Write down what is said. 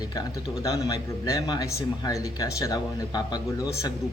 Ang totoo daw na may problema ay si Maharlika, siya daw ang nagpapagulo sa grupo.